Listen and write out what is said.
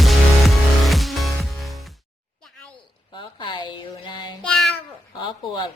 ขอไข่อยู่ใน ขอขวด